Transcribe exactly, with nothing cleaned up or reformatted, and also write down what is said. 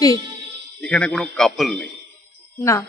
কি? এখানে কোনো কাপল নেই। না।